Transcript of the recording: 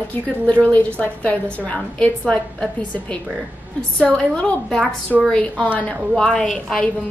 You could literally just like throw this around. It's like a piece of paper. So a little backstory on why I even